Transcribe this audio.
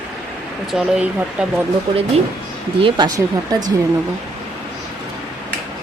তো চলো এই ঘরটা বন্ধ করে দিই, দিয়ে পাশের ঘরটা ঝেড়ে নেবো।